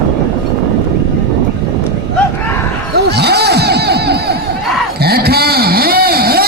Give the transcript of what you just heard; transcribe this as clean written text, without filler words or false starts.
కేక, ఆ, ఆ.